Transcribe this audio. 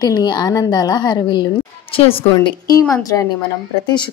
ఆనందాల హరివిల్లుని చేసుకోండి. ఈ మంత్రాన్ని మనం ప్రతి